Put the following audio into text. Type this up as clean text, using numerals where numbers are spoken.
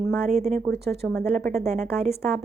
പിന്മാറിയതിനെക്കുറിച്ചോ ചുമതലപ്പെട്ട ധനകാര്യ സ്ഥാപനം.